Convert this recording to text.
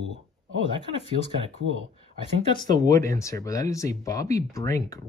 Oh, that kind of feels kind of cool. I think that's the wood insert, but that is a Bobby Brink.